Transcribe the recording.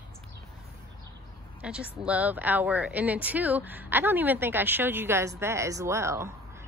I just love our, and then two, I don't even think I showed you guys that as well.